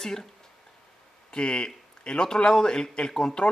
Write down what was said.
Decir que el otro lado, el control.